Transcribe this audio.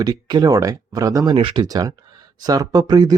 ഒരിക്കലോടെ വ്രതമനുഷ്ഠിച്ചാൽ സർപ്പപ്രീതി.